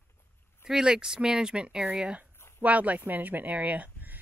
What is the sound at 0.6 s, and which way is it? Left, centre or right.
Speech, centre.